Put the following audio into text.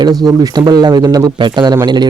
Zombie ഇഷ്ടം പോലെ എല്ലാം വരുന്നുണ്ട്. നമുക്ക് പെട്ടെന്ന് തന്നെ മണിയിലടി.